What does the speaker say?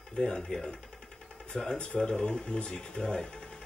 Wernherrn. Vereinsförderung Musik 3.